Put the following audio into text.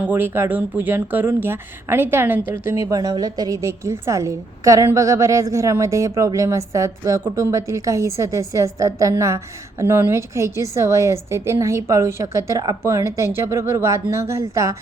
रांगोळी काढून पूजन करून घ्या आणि त्यानंतर तुम्ही बनवलं तरी देखील चालेल. कारण बघा, बऱ्याच घरामध्ये हे प्रॉब्लेम असतात. कुटुंबातील काही सदस्य असतात, त्यांना नॉनव्हेज खायची सवय असते, ते नाही पाळू शकत. तर आपण त्यांच्याबरोबर वाद न घालता.